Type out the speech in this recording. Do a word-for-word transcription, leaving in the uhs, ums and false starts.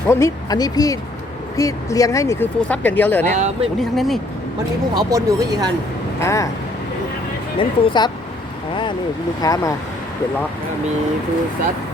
โอ้นี่อันนี้พี่พี่เลี้ยงให้นี่คือ full sus อย่างเดียวเลยเหรอเนี่ย เอ่อไม่ โอ้นี่ทั้งนั้นนี่ มันมีภูเขาปนอยู่ไม่กี่คัน อ่าเน้น full sus อ่านี่ลูกค้ามาเปลี่ยนล้อ มี full sus.